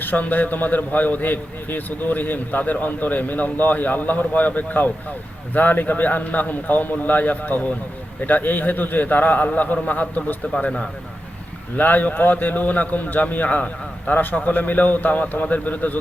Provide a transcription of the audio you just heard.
নিঃসন্দেহে তোমাদের ভয় অধিক, ফি সুদুরিহিম, তাদের অন্তরে, মিনাল্লাহি, আল্লাহর ভয় অপেক্ষাও। যালিকা বিআন্নাহুম কওমুল লা ইয়াফকাহুন, এটা এই হেতু যে তারা আল্লাহর মাহাত্ম্য বুঝতে পারে না। লা ইউকাতিলুনাকুম জামিআ, তারা সকলে মিলেও তোমাদের বিরুদ্ধে।